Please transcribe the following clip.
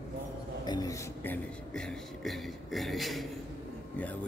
Energy, energy, energy, energy, energy. Yeah.